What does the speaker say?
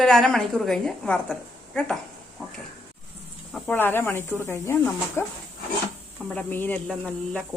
ഒരു അരമണിക്കൂർ കഴിഞ്ഞ് വറുത്തെടുക്കാം കേട്ടോ. ഓക്കെ, അപ്പോൾ അരമണിക്കൂർ കഴിഞ്ഞ് നമുക്ക് നമ്മുടെ മീനെല്ലാം നല്ല